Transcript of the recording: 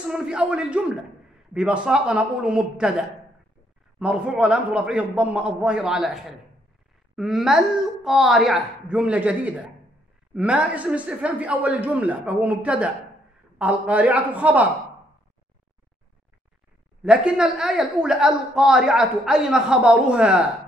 اسم في أول الجملة، ببساطة نقول مبتدأ مرفوع وعلامة رفعه الضمة الظاهرة على آخره. ما القارعة جملة جديدة، ما اسم استفهام في أول الجملة فهو مبتدأ، القارعة خبر. لكن الآية الأولى القارعة أين خبرها؟